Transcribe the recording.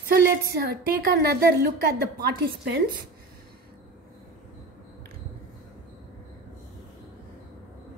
So let's take another look at the participants.